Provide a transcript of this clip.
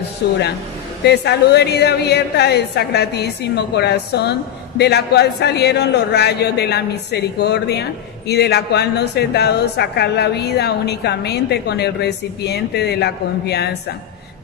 Dulzura. Te saludo, herida abierta del Sacratísimo Corazón, de la cual salieron los rayos de la misericordia y de la cual nos es dado sacar la vida únicamente con el recipiente de la confianza.